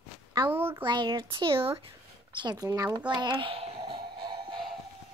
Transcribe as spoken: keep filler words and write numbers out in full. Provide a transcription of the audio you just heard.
Owl glider too. She has an owl glider.